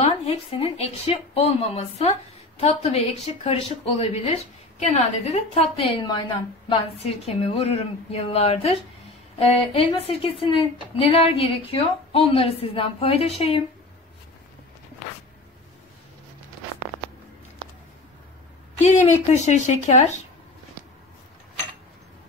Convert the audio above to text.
Hepsinin ekşi olmaması, tatlı ve ekşi karışık olabilir. Genelde de tatlı elmayla ben sirkemi vururum yıllardır. Elma sirkesine neler gerekiyor onları sizden paylaşayım. 1 yemek kaşığı şeker,